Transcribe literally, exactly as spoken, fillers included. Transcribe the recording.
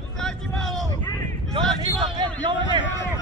Jovan, iza pet, Jovane!